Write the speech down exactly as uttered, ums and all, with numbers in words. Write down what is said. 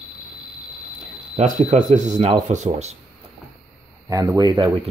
That's because this is an alpha source. And the way that we can